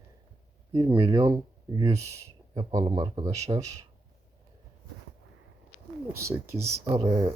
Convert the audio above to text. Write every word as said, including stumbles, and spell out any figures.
bir milyon yüz yapalım arkadaşlar. sekiz araya.